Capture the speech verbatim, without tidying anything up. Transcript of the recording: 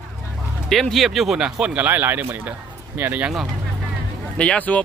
เต็มเทียบอยู่พุ่นน่ะคนก็หลายๆเด้อมื้อนี้เด้อแม่ได้หยังเนาะได้ยาสูบ